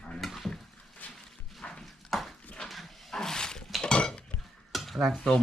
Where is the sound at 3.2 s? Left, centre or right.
Left.